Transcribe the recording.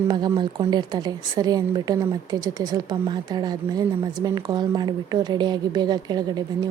ಮಗ ಮಲ್ಕೊಂಡಿರ್ತಾರೆ. ಸರಿ ಅಂದ್ಬಿಟ್ಟು ನಮ್ಮ ಅತ್ತೆ ಜೊತೆ ಸ್ವಲ್ಪ ಮಾತಾಡಾದ್ಮೇಲೆ ನಮ್ಮ ಹಸ್ಬೆಂಡ್ ಕಾಲ್ ಮಾಡಿಬಿಟ್ಟು ರೆಡಿಯಾಗಿ ಬೇಗ ಕೆಳಗಡೆ ಬನ್ನಿ.